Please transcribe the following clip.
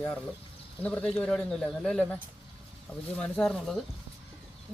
ചെയ്യാറുള്ളൂ. ഇന്ന് പ്രത്യേകിച്ച് പരിപാടിയൊന്നുമില്ല, അല്ലേ അല്ലേ അമ്മേ? അപ്പോൾ ഇത് മനസ്സാറിനുള്ളത്.